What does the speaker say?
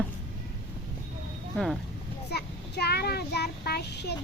हां. 4500.